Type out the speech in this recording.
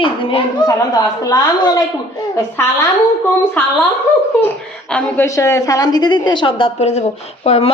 তুমি সালাম দাও, আসসালামু আলাইকুম। সালাম হুকুম, সালাম হুকুম। আমি কই সালাম দিতে দিতে সব দাঁত পড়ে যাবো।